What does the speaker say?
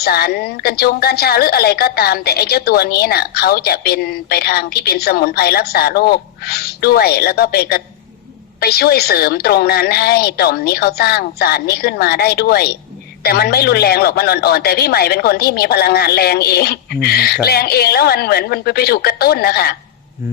สารกัญชงกัญชาหรืออะไรก็ตาม แต่ไอ้เจ้าตัวนี้น่ะเขาจะเป็นไปทางที่เป็นสมุนไพรรักษาโรค ด้วย แล้วก็ไปช่วยเสริมตรงนั้นให้ต่อมนี้เขาสร้างสารนี้ขึ้นมาได้ด้วย แต่มันไม่รุนแรงหรอกมันอ่อนๆแต่พี่ใหม่เป็นคนที่มีพลังงานแรงเอง แรงเองแล้วมันเหมือนมันไปถูกกระตุ้นนะคะ